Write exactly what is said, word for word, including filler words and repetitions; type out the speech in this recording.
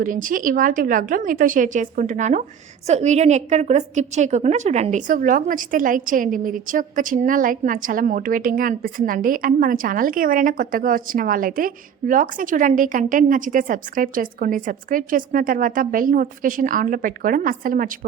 గురించి ఇవాళ వ్లాగ్లో మీతో షేర్ చేసుకుంటున్నాను. సో వీడియోని ఎక్కడ కూడా స్కిప్ చేయకోకుండా చూడండి. సో వ్లాగ్ నచ్చితే లైక్ చేయండి. మీరు ఇచ్చే ఒక్క చిన్న లైక్ నాకు చాలా మోటివేటింగ్గా అనిపిస్తుందండి. అండ్ మన ఛానల్కి ఎవరైనా కొత్తగా వచ్చిన వాళ్ళైతే వ్లాగ్స్ని చూడండి, కంటెంట్ నచ్చితే సబ్స్క్రైబ్ చేసుకోండి. సబ్స్క్రైబ్ చేసుకున్న తర్వాత బెల్ నోటిఫికేషన్ ఆన్లో పెట్టుకోవడం అస్సలు మర్చిపో.